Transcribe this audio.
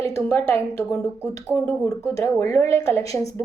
ತುಂಬ ಟೈಮ್ ತೊಗೊಂಡು ಕುತ್ಕೊಂಡು ಹುಡುಕಿದ್ರೆ ಒಳ್ಳೊಳ್ಳೆ ಕಲೆಕ್ಷನ್ಸ್.